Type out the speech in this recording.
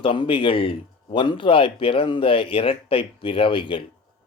தம்பிகள் ஒன்றாய் பிறந்த இரட்டை பிறவிகள்.